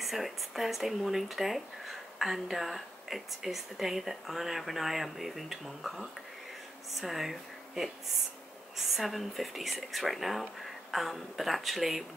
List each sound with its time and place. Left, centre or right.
0.0 s speech: centre